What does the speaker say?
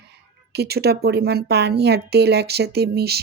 কিছুটা পরিমাণ পানি আর তেল একসাথে মিশিয়ে।